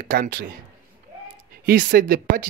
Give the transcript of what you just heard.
Country. He said the party